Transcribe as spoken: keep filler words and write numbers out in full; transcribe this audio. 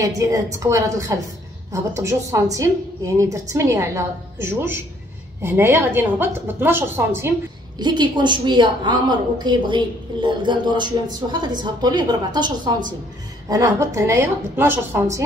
ديال التقويره الخلف هبطت بجوج سنتيم، يعني درت ثمانية على جوج. هنايا غادي نهبط ب اثناش سنتيم. اللي كيكون شوية عامر وكيبغي القندوره شوية مفتوحة غادي تهبطوا ليه ب أربعطاش سنتيم. أنا هبطت هنايا ب اثناش سنتيم.